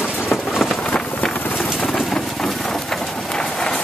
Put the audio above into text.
(no speech)